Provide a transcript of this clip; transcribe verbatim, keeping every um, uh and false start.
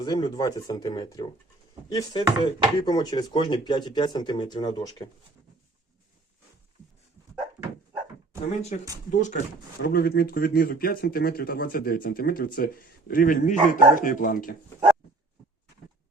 Землю двадцять сантиметрів. І все це кріпимо через кожні п'ять і п'ять сантиметрів на дошки. На менших дошках роблю відмітку від низу п'ять сантиметрів та двадцять дев'ять сантиметрів. Це рівень нижньої та верхньої планки.